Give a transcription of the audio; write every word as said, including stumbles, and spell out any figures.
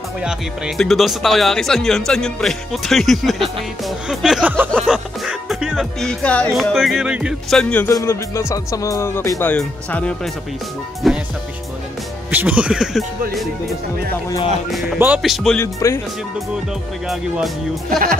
Takoyaki, pre. Tigdodos sa takoyaki. Saan yun? Saan yun, pre? Putang ina. Piniprito. Mantika eh. Putang ina. Saan yun? Saan mo na, saan, saan mo nakita yun? Sa ano yun, pre? Sa Facebook. Kaya sa fishball. Fishball. Fishball yun, hindi yung takoyaki. Baka fishball yun, pre. Tapos yung dugo daw, pre, gagi wagyu.